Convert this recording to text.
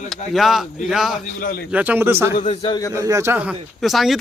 या या याच्यामध्ये जबरदस्ती चावी घेतात. याच्या ते सांगितलं.